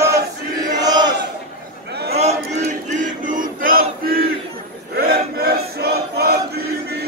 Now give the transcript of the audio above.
Εργασίας να μην γίνουν ταφοί εν μέσω πανδημίας.